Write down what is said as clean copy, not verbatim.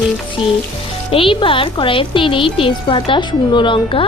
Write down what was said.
নিচ্ছি। এইবার কড়াইয়ের তেলেই তেজপাতা, শুকনো লঙ্কা।